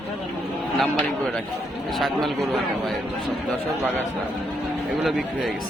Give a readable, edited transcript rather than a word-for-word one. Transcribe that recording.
Numbering করে রাখি। 7 mile গরু হাটে ভাই, এগুলো সব যশোর বাগআঁচড়া, এগুলো বিক্রি হয়ে গেছে।